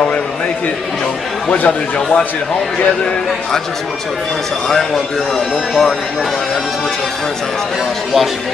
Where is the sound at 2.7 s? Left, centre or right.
Left.